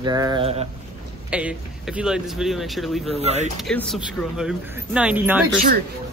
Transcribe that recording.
Yeah. Hey, if you like this video, make sure to leave a like and subscribe. 99%. Make sure.